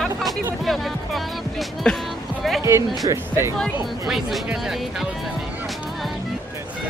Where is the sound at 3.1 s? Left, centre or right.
Right.